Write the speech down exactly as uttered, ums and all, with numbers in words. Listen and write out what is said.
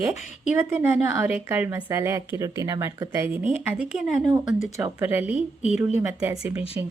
ಇವತ್ತು ನಾನು ಅವರೆಕಾಳು ಮಸಾಲೆ ಅಕ್ಕಿ ರೊಟ್ಟಿನ ಮಾಡ್ಕೊತಾ ಇದ್ದೀನಿ. ಅದಕ್ಕೆ ನಾನು ಒಂದು ಚಾಪರಲ್ಲಿ ಈರುಳ್ಳಿ ಮತ್ತು ಹಸಿಮೆಣ್ಸಿನ್ಕಾಯಿ.